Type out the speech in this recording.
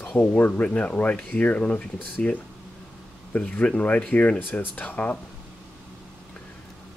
The whole word written out right here. I don't know if you can see it, but it's written right here and it says top.